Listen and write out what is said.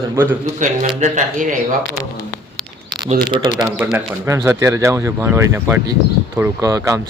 બધું. દુકાનમાં ડટા કર્યા એ વાપરવાનું. બધું ટોટલ કામ કરી નાખવાનું. ફ્રેન્ડ્સ, અત્યારે જવું છે ભાણવાડીના પાર્ટી, થોડુંક કામ.